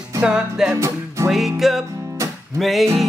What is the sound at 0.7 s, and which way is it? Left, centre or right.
Music, right.